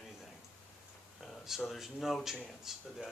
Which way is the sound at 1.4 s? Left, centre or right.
Centre.